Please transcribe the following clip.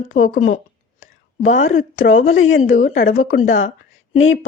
పోకుము. వారు త్రోవల యందు నడవకుండా నీ.